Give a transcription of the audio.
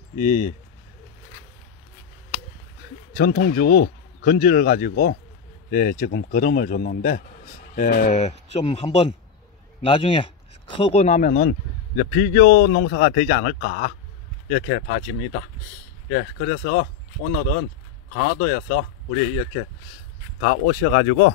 이 전통주 건지를 가지고, 예, 지금 거름을 줬는데, 예, 좀 한번 나중에 크고 나면은 이제 비교 농사가 되지 않을까 이렇게 봐집니다. 예, 그래서 오늘은 강화도에서 우리 이렇게 다 오셔가지고.